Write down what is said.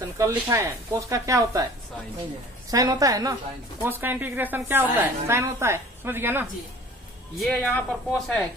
कल लिखा है कोस का क्या होता है? साइन होता है ना। कोस का इंटीग्रेशन क्या होता है? साइन होता है, समझ गया ना। ये यहाँ पर कोस है।